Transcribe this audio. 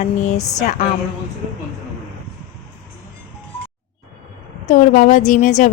নিয়ে এসছে আম। তো ওর বাবা জিমে যাবে।